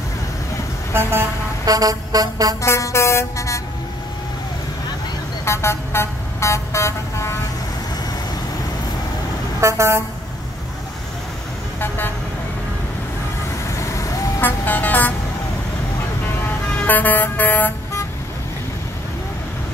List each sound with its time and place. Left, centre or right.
1.7 s music: right
2.6 s vehicle: left
5.4 s vehicle: left
9.6 s speech: right
13.7 s vehicle: left
14.4 s speech: left
16.4 s vehicle: left